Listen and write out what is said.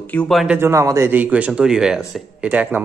Q পয়েন্টের জন্য আমাদের এই যে ইকুয়েশন তৈরি হয়ে আছে, এটা 1 নম্বর।